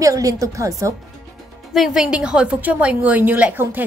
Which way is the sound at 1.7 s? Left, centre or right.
Centre.